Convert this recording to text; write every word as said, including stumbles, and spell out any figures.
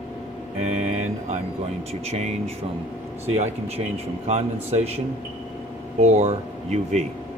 And I'm going to change from, see, I can change from condensation or U V.